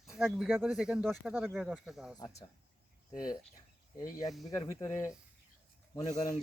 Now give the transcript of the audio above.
এক বিঘা করে, সেখানে 10 কাঠা, আর এক জায়গায় 10 কাঠা আছে। আচ্ছা, তো এই এক বিঘার ভিতরে মনে করেন।